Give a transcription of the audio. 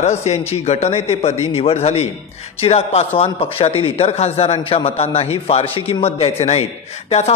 यांची गटनेतेपदी निवड झाली. चिराग पासवान पक्षातील इतर खासदारांच्या मतांनाही फारशी किंमत द्यायचे नाहीत. त्याचा